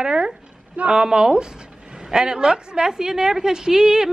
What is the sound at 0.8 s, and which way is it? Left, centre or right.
Speech, right.